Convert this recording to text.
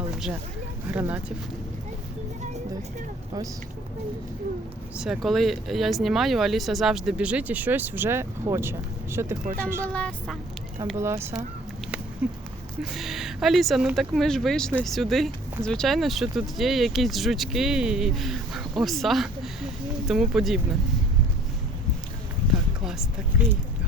Вже гранатів. Де? Ось. Все, коли я знімаю, Аліса завжди біжить і щось вже хоче. Що ти хочеш? Там була оса. Там була оса. Аліса, ну так ми ж вийшли сюди. Звичайно, що тут є якісь жучки і оса і тому подібне. Так, клас, такий.